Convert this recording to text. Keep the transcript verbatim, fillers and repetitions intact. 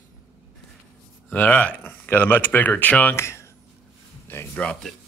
All right, got a much bigger chunk. And dropped it.